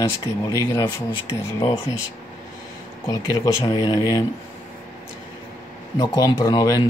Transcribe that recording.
Que bolígrafos, que relojes, cualquier cosa me viene bien. No compro, no vendo.